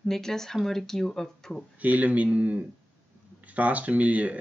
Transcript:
Niklas har måttet give op på. Hele min fars familie.